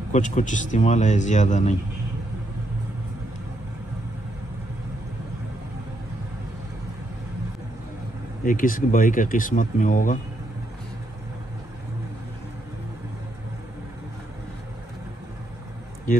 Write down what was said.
कुछ कुछ इस्तेमाल है, ज़्यादा नहीं। ये किस भाई का किस्मत में होगा। ये।